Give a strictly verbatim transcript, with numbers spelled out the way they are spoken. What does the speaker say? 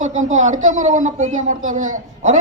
ಅಡಿಕೆ ಮರವನ್ನು ಪೂಜೆ ಮಾಡ್ತೇವೆ.